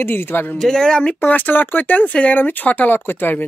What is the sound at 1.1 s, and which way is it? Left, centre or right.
A man's voice, left.